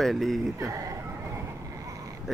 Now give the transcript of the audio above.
Pelito.